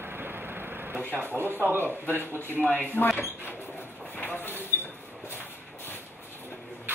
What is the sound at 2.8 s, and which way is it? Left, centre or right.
Speech, left.